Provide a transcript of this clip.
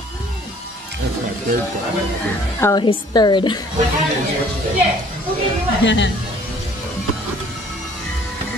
That's my third cup of coffee. Oh, his third.